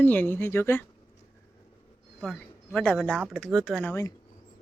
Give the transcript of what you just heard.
દુનિયાની છે જોકે, પણ વડા વડા આપણે તો ગોતવાના હોય ને.